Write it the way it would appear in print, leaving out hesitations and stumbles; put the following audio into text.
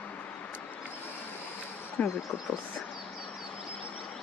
Выкупался.